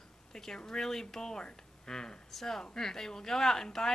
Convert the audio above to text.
They get really bored. So they will go out and buy